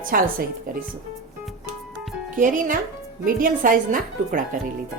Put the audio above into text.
છાલ સહિત કરીશું. કેરીના મીડિયમ સાઇઝના ટુકડા કરી લીધા.